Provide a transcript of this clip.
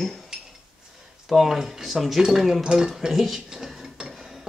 By some jiggling and pokery.